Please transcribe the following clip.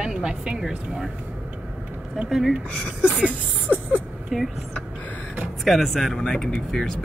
Bend my fingers more. Is that better? Fierce. Fierce. It's kind of sad when I can do fierce.